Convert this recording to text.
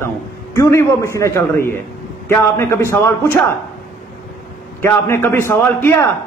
हूं, क्यों नहीं वो मशीनें चल रही है? क्या आपने कभी सवाल पूछा? क्या आपने कभी सवाल किया?